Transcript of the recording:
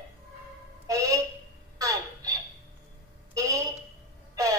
A N E.